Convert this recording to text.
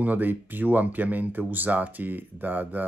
Uno dei più ampiamente usati da